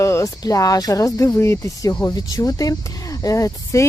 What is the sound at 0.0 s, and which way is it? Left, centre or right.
Speech, left.